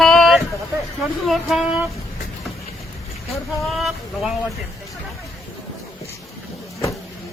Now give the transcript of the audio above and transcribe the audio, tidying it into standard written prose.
เชิญขึ้นรถครับ เชิญครับ ระวังระวังเจ็บ